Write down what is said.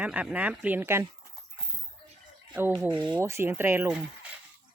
ำอาบน้ำเปลี่ยนกัน โอ้โห เสียงแตรลม